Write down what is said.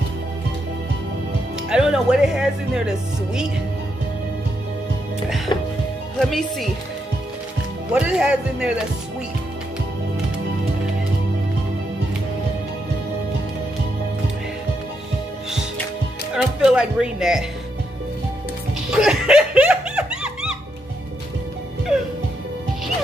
I don't know what it has in there that's sweet. Let me see what it has in there that's sweet. I don't feel like reading that.